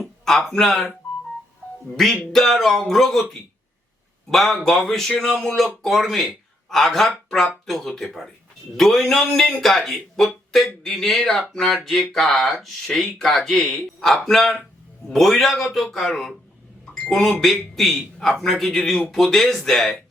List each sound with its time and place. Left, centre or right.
0.0 s speech: centre
2.3 s a man's voice: centre
16.9 s a sound: centre
17.4 s a man's voice: centre